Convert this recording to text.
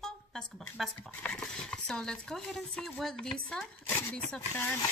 Basketball. So let's go ahead and see what Lisa Farren.